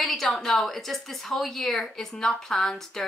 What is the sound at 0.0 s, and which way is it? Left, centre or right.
A woman's voice, centre.